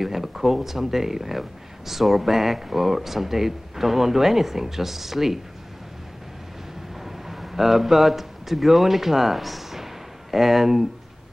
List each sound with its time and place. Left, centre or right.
0.0 s speech: centre
7.0 s speech: centre